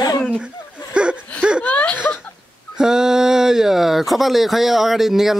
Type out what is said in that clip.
कपाल खै अगाडि निकाल्नु।